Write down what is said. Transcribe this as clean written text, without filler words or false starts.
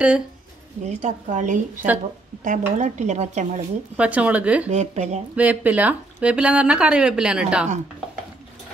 തക്കാളി, സബോള ഇട്ടില്ല, പച്ചമുളക്, വേപ്പില. വേപ്പില എന്ന് പറഞ്ഞാൽ കറിവേപ്പിലാണ് കേട്ടോ.